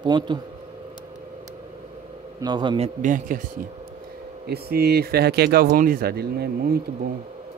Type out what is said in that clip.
Ponto novamente bem aqui assim. Esse ferro aqui é galvanizado, ele não é muito bom.